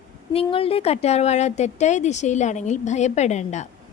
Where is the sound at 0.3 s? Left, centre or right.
Left.